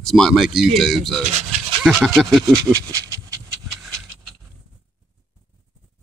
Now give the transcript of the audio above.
This might make YouTube, so.